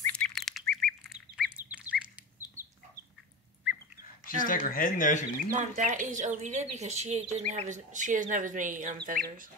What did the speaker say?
She stuck her head in there. Mom, that is Alita because she doesn't have as many feathers.